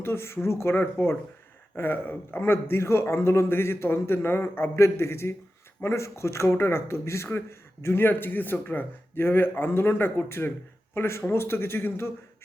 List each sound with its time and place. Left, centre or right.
0.0 s speech: left